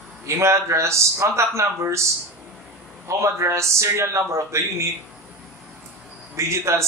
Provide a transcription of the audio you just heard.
email address, contact numbers, home address, serial number of the unit, digital